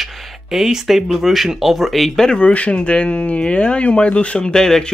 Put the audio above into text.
A stable version over a beta version, then yeah, you might lose some data.